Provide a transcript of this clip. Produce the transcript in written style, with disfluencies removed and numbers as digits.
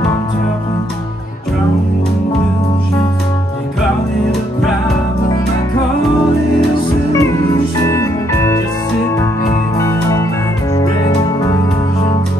On talking, drawing conclusions. They call it a problem, I call it a solution. Just sitting here in all my resolutions.